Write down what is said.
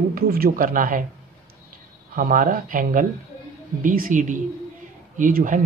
Proof जो करना है, हमारा एंगल BCD ये जो है।